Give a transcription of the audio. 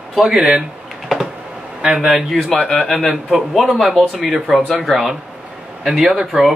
Plug it in, and then use my and then put one of my multimeter probes on ground, and the other probe.